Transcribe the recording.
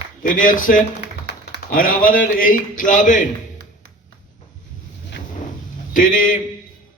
তিনি এসছেন। আর আমাদের এই ক্লাবের তিনি।